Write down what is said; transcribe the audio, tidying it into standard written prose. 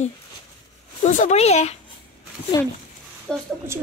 दोस्तों बड़ी है। नहीं नहीं दोस्तों कुछ।